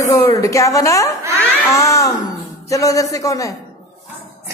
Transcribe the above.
Good. क्या बना? आम। चलो उधर से कौन है?